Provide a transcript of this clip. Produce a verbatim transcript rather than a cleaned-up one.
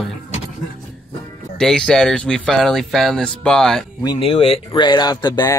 Daystaters, we finally found the spot. We knew it right off the bat.